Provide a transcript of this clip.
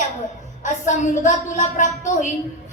असा मुलगा तुला प्राप्त होईल.